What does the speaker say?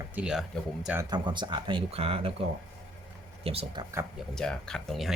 ที่เหลือเดี๋ยวผมจะทำความสะอาดให้ลูกค้าแล้วก็ เตรียมส่งกลับครับ เดี๋ยวผมจะขัดตรงนี้ให้